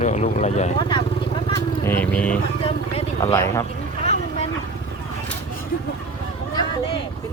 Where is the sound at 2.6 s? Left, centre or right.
Left.